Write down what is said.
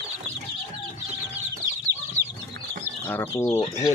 Ara pu.